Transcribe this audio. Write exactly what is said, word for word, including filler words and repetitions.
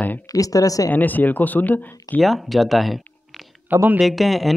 है। इस तरह से N A C L को शुद्ध किया जाता है। अब हम देखते हैं।